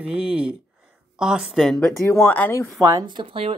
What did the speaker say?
Austin, but do you want any friends to play with?